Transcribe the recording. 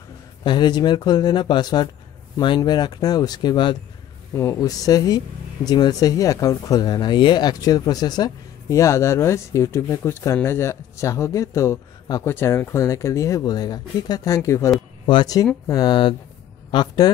पहले जीमेल खोल लेना, पासवर्ड माइंड में रखना, उसके बाद उससे ही जीमेल से ही अकाउंट खोल लेना। ये एक्चुअल प्रोसेस है। या अदरवाइज यूट्यूब में कुछ करना चाहोगे तो आपको चैनल खोलने के लिए ही बोलेगा। ठीक है, thank you for watching. After.